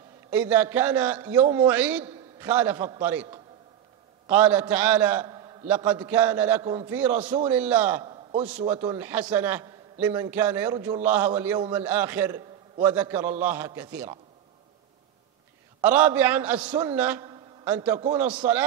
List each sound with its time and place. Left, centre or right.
0.3 s a man's voice: centre
8.0 s a sound: centre
8.5 s a man's voice: centre
15.8 s a man's voice: centre